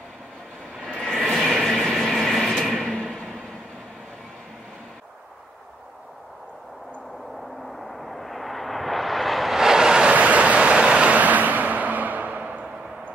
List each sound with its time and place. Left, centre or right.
0.8 s train: centre
7.7 s a sound: centre
10.1 s vehicle: right